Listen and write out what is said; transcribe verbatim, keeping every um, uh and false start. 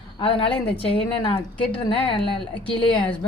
அதனால் இந்த செயினை நான் கேட்டிருந்தேன். கீழே என் ஹஸ்பண்ட்.